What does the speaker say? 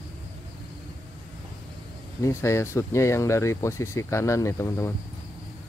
Ini saya shootnya yang dari posisi kanan nih teman-teman.